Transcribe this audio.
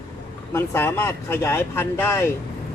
มันสามารถขยายพันธุ์ได้